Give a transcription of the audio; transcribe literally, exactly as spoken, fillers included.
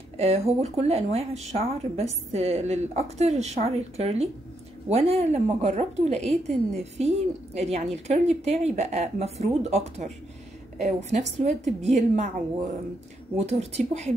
هو لكل أنواع الشعر، بس للاكتر الشعر ال curly. وأنا لما جربته لقيت ان في يعني ال curly بتاعي بقى مفرود أكتر، وفي نفس الوقت بيلمع و... وترطيبه حلو.